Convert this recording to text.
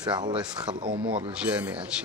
ساعة الله يسخر الأمور للجميع هادشي.